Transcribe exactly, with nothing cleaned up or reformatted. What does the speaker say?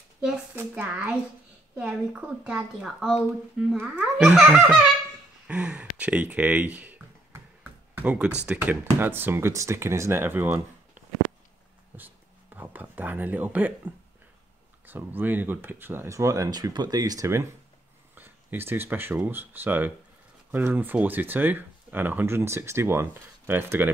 Yesterday, yeah, we called Daddy an old man. Cheeky. Oh, good sticking. That's some good sticking, isn't it, everyone? Just pop that down a little bit. It's a really good picture, that is. Right then, should we put these two in? These two specials. So, hundred and forty-two and a hundred and sixty-one. If they're gonna